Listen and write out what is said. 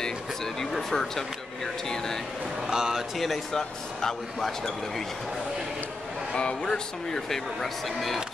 So do you prefer WWE or TNA? TNA sucks. I would watch WWE. What are some of your favorite wrestling moves?